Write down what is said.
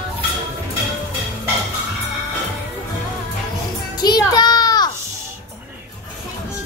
Kita!